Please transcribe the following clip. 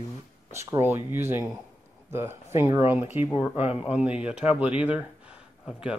Scroll using the finger on the keyboard, on the tablet either. I've got